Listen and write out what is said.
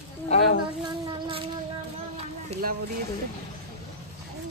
Ờ. Thì lao đi rồi.